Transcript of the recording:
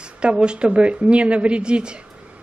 Того, чтобы не навредить.